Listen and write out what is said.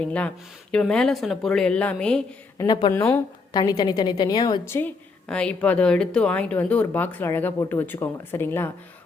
சரிங்களா? இப்போ மேலே சொன்ன பொருள் எல்லாமே என்ன பண்ணோம், தனித்தனியாக வச்சு இப்போ அதை எடுத்து வாங்கிட்டு வந்து ஒரு பாக்ஸில் அழகாக போட்டு வச்சுக்கோங்க. சரிங்களா?